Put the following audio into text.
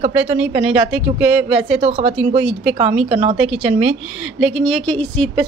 कपड़े तो नहीं पहने जाते क्योंकि वैसे तो ख़वातीन को ईद पे काम ही करना होता है किचन में, लेकिन ये कि इस ईद पे।